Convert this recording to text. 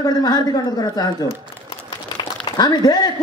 गरिदिन हार्दिक अनुरोध गर्न चाहन्छु। हामी धेरै।